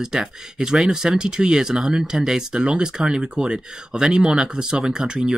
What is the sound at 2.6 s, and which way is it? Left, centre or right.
Speech, right.